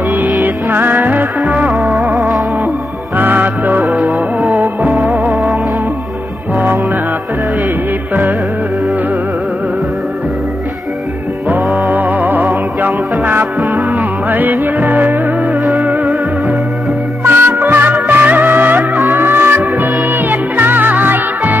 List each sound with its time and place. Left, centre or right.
0.4 s music: right
5.0 s music: centre
5.3 s music: right
11.9 s music: right
17.2 s music: right